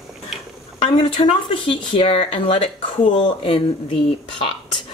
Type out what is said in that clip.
I'm going to turn off the heat here and let it cool in the pot.